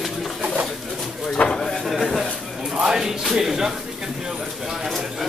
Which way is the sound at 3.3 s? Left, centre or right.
Centre.